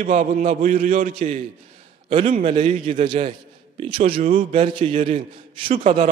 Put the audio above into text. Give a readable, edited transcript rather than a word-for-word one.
Babında buyuruyor ki, ölüm meleği gidecek. Bir çocuğu belki yerin şu kadar.